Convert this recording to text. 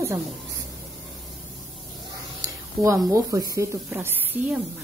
Meus amores, o amor foi feito para se amar.